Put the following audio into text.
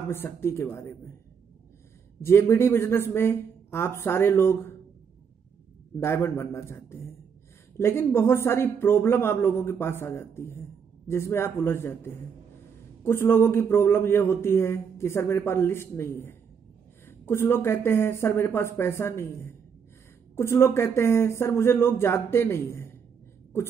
शक्ति के बारे में। जेबीडी बिजनेस में आप सारे लोग डायमंड बनना चाहते हैं, लेकिन बहुत सारी प्रॉब्लम आप लोगों के पास आ जाती है जिसमें आप उलझ जाते हैं। कुछ लोगों की प्रॉब्लम यह होती है कि सर मेरे पास लिस्ट नहीं है। कुछ लोग कहते हैं सर मेरे पास पैसा नहीं है। कुछ लोग कहते हैं सर मुझे लोग जानते नहीं है। कुछ